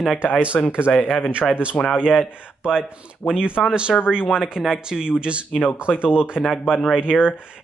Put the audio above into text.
Connect to Iceland because I haven't tried this one out yet. But when you found a server you want to connect to, you would just, click the little connect button right here.